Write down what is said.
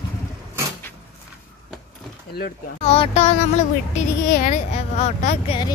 Auto നമ്മൾ വിട്ടിരിക്കുകയാണ്. Auto കയറി.